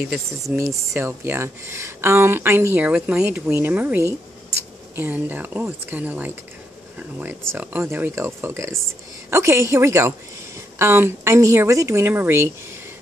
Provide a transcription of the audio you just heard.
This is me, Sylvia. I'm here with my Edwina Marie, and oh, it's kind of like, I don't know why it's so, oh, there we go, focus. Okay, here we go. I'm here with Edwina Marie.